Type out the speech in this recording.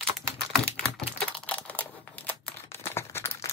(no speech)